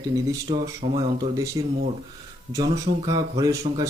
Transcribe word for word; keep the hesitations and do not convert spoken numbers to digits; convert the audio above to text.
একটি নির্দিষ্ট সময় অন্তর দেশের মোট জনসংখ্যা, ঘরের সংখ্যা।